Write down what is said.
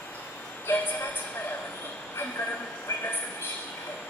열차가 출발하오니 한 걸음 물러서 주시기 바랍니다.